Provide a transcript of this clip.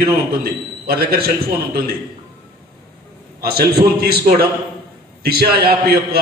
ఉంటుంది, వారి దగ్గర సెల్ ఫోన్ ఉంటుంది. ఆ సెల్ ఫోన్ తీసుకోవడం, దిశ యాప్ యొక్క.